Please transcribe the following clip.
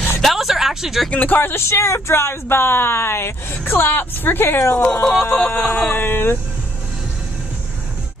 That was her actually jerking the car as the sheriff drives by. Claps for Caroline.